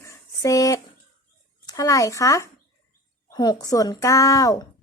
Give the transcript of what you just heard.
เศษ เท่าไหร่คะ6ส่วน9